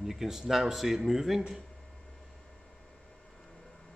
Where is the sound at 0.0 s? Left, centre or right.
Centre.